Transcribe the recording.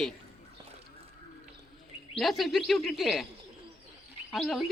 லேசாக பிரித்து விட்டுட்டு அதில் வந்து.